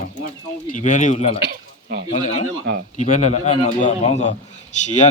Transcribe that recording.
ဒီဘဲလေးကိုလှက်လိုက် ဟုတ် ဟုတ်တယ်နော်။ ဒီဘဲလှက်လိုက်အဲ့မှာသူကဘောင်းဆိုရေက